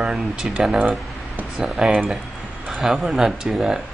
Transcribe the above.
To download, and I will not do that.